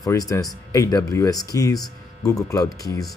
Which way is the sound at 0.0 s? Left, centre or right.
Centre.